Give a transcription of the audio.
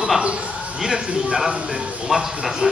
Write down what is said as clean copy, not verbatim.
番2列に並んでお待ちください。